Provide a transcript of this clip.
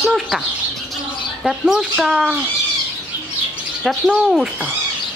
Пятнушка. Пятнушка. Пятнушка.